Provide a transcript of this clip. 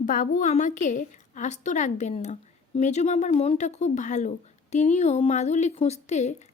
বাবু আমাকে আস্ত রাখবেন না। মেজমামার মনটা খুব ভালো, তিনিও মাদুলি খুঁজতে।